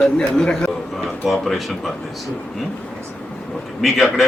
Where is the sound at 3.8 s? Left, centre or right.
Centre.